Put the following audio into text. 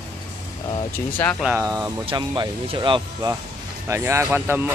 Chính xác là 170 triệu đồng. Vâng. Và những ai quan tâm.